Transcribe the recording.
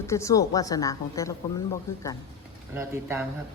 แต่โชควาสนาของแต่ละคนมันบ่คือกัน รอติดตามครับ